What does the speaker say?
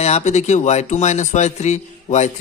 यहाँ पे देखिए y2 minus y3, y3।